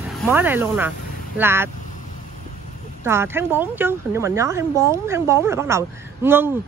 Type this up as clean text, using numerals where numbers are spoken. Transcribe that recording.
Mới đây luôn nè, là tháng 4 chứ, hình như mình nhớ tháng 4, tháng 4 là bắt đầu ngưng.